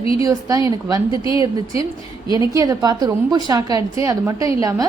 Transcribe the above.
Videos தான் எனக்கு வந்துட்டே இருந்துச்சு. எனக்கே அதை பார்த்து ரொம்ப ஷாக் ஆயிடுச்சு. அது மட்டும் இல்லாமல்.